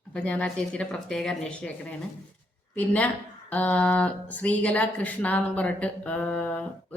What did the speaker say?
അപ്പം ഞാൻ ആ ചേച്ചിയുടെ പ്രത്യേകം അന്വേഷിച്ചേക്കണേണ്. പിന്നെ ശ്രീകല കൃഷ്ണ എന്ന് പറഞ്ഞിട്ട്.